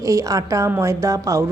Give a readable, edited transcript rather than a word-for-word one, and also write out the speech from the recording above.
এই আটা, ময়দা, পাউরুটি।